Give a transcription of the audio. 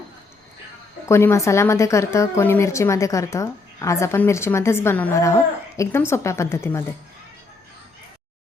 कोणी मसाल्यामध्ये करतं, कोणी मिरचीमध्ये करतं. आज आपण मिरचीमध्येच बनवणार आहोत, एकदम सोप्या पद्धतीमध्ये.